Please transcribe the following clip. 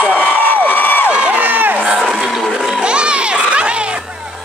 But it don't even matter. We can do whatever you want to do.